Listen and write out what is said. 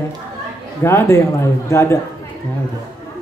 Gak ada yang lain. Gak ada. Gak ada.